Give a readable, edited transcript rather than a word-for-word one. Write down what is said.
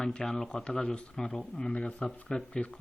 మన ఛానల్ కొత్తగా చూస్తున్నారు, ముందుగా సబ్స్క్రైబ్ చేసుకో.